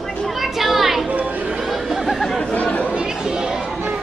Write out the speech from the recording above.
One more time.